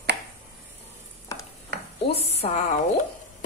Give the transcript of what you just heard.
O sal.